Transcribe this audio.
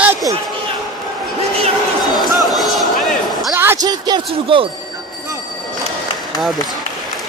Եկեք։ Արա աչերդ կերցրու գոր։ Աբես։